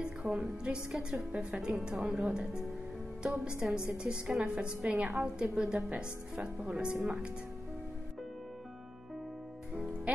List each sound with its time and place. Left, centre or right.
0.0 s a woman's voice: centre
10.1 s speech: right